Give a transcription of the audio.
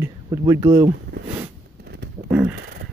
With wood glue.